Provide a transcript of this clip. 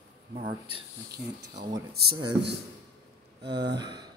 Marked. I can't tell what it says.